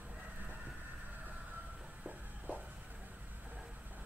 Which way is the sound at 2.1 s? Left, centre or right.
Right.